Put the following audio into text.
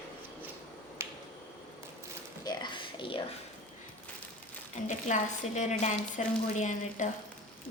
അയ്യോ, എന്റെ ക്ലാസ്സിലൊരു ഡാൻസറും കൂടിയാണ് കേട്ടോ.